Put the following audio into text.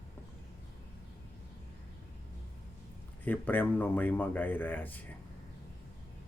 એ પ્રેમનો મહિમા ગાઈ રહ્યા છે.